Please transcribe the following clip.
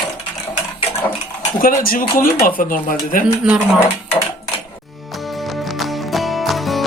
Bu kadar cıvık oluyor mu Afa normalde de? Normal.